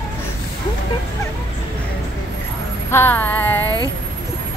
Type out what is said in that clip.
Hi!